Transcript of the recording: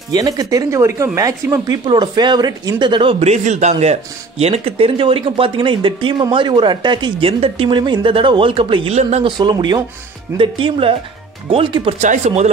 எனக்கு தெரிஞ்ச வரைக்கும் மேக்ஸிமம் பீப்புளோட ஃபேவரட் இந்த தடவை பிரேசில் தாங்க. எனக்கு தெரிஞ்ச வரைக்கும் பார்த்தீங்கன்னா இந்த டீமை மாதிரி ஒரு அட்டாக்கு எந்த டீம்லையுமே இந்த தடவை வேர்ல்ட் கப்பில் இல்லைன்னு தாங்க சொல்ல முடியும். இந்த டீமில் கோல் கீப்பர் சாய்ஸை முதல்ல.